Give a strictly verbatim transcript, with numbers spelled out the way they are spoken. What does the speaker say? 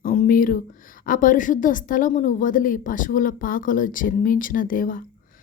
మీరు ఆ పరిశుద్ధ స్థలమును వదిలి పశువుల పాకలో జన్మించిన దేవా.